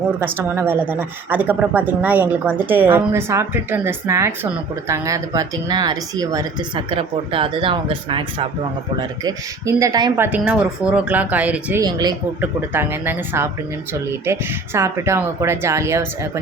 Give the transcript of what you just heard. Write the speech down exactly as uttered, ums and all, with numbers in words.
ஒரு கஷ்டமான வேலை தானே. அதுக்கப்புறம் பார்த்திங்கன்னா எங்களுக்கு வந்துட்டு அவங்க சாப்பிட்டுட்டு இருந்த ஸ்நாக்ஸ் ஒன்று கொடுத்தாங்க. அது பார்த்திங்கன்னா அரிசியை வறுத்து சர்க்கரை போட்டு அதுதான் அவங்க ஸ்நாக்ஸ் சாப்பிடுவாங்க போல இருக்குது. இந்த டைம் பார்த்திங்கன்னா ஒரு ஃபோர் ஓ கிளாக் ஆயிடுச்சு. எங்களையும் கூப்பிட்டு கொடுத்தாங்க, இந்தாங்க சாப்பிடுங்கன்னு சொல்லிட்டு. சாப்பிட்டுட்டு அவங்க கூட ஜாலியாக.